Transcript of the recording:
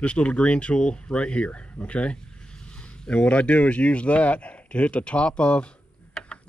This little green tool right here, okay? And what I do is use that to hit the top of